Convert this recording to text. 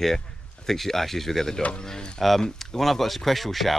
Here. I think she's with the other dog. The one I've got is a Kestrel.